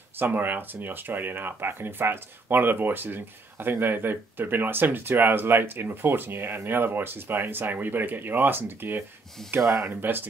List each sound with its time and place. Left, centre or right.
0.2 s speech: right
9.6 s speech: right
9.8 s speech: right